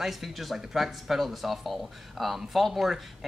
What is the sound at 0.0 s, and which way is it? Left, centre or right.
Speech, centre.